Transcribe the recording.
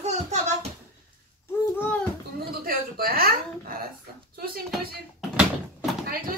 타봐. 붕붕. 붕붕도 태워줄 거야? 알았어. 조심 조심. 발 조심.